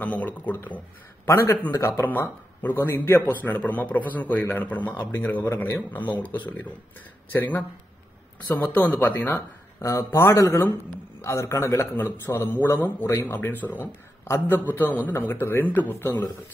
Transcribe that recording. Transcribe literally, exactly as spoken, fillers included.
நம்ம உங்களுக்கு கொடுத்துருவோம். பணம் கட்டினதுக்கு அப்புறமா உங்களுக்கு வந்து இந்தியா போஸ்ட்ல அனுப்பணுமா, ப்ரொஃபஷனல் கொரியரில் அனுப்பணுமா அப்படிங்கிற விவரங்களையும் நம்ம உங்களுக்கு சொல்லிடுவோம். சரிங்களா? ஸோ மொத்தம் வந்து பார்த்தீங்கன்னா பாடல்களும் அதற்கான விளக்கங்களும், ஸோ அதன் மூலமும் உரையும் அப்படின்னு சொல்லுவோம். அந்த புத்தகம் வந்து நம்மகிட்ட ரெண்டு புத்தகங்கள் இருக்கு.